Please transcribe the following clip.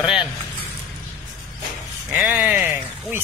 Keren. Wih.